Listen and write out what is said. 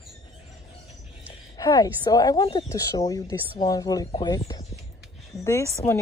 Hi, so I wanted to show you this one really quick. This one